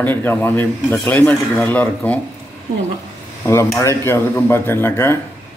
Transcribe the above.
பண்ணியிருக்கேன் மாமி. இந்த கிளைமேட்டுக்கு நல்லா இருக்கும். நல்லா மழைக்கு அதுக்கும் பார்த்தீங்கன்னாக்கா.